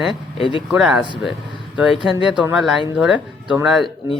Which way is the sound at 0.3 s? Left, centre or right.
Left.